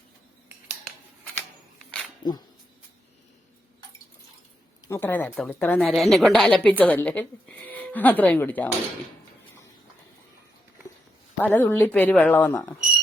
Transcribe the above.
അത്രേ തരത്തുള്ളൂ. ഇത്ര നേരം എന്നെ കൊണ്ട് അലപ്പിച്ചതല്ലേ, അത്രയും കുടിച്ചാൽ മതി. പല തുള്ളി പേര് വെള്ളമെന്നാ.